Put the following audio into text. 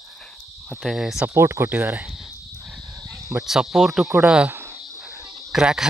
ಮತ್ತು ಸಪೋರ್ಟ್ ಕೊಟ್ಟಿದ್ದಾರೆ. But support ಕೂಡ ಕ್ರ್ಯಾಕ್.